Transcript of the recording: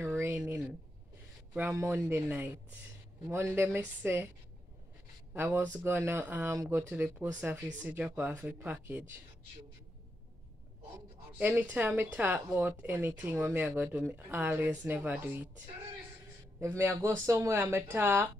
Raining from Monday night. Monday, me say I was gonna go to the post office to drop off a package. Anytime I talk about anything when me I go do, me always never do it. If me I go somewhere and I talk,